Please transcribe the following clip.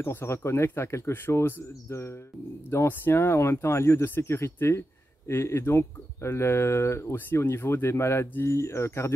On se reconnecte à quelque chose d'ancien, en même temps un lieu de sécurité, et donc aussi au niveau des maladies.